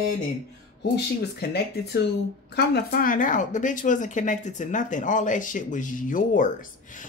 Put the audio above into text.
and who she was connected to. Come to find out, the bitch wasn't connected to nothing. All that shit was yours.